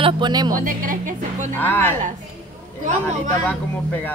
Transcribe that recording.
Los ponemos. ¿Dónde crees que se ponen las alas? Las alitas van como pegadas.